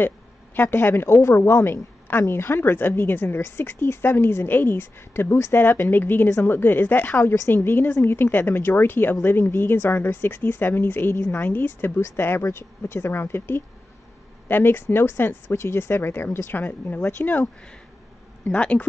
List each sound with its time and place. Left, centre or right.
0.6 s a woman's voice: left